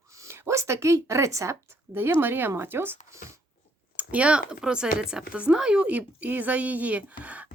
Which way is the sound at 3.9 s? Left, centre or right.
Centre.